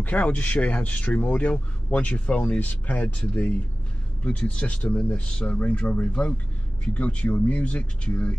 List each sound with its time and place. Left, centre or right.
0.0 s speech: left